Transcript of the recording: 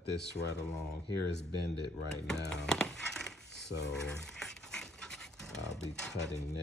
This right along here is bended right now, so I'll be cutting